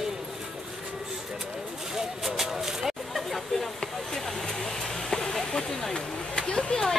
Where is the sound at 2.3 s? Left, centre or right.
Centre.